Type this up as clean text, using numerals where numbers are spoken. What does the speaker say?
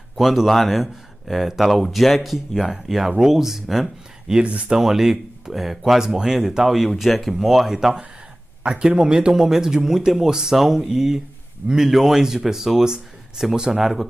Quando lá, né, tá lá o Jack e a Rose, né, e eles estão ali quase morrendo e tal, e o Jack morre e tal. Aquele momento é um momento de muita emoção e milhões de pessoas se emocionaram.